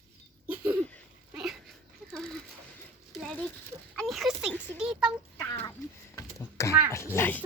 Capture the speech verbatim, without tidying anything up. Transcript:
และนี่อันนี้คือสิ่งที่ดีต้องการ ต้องการอะไร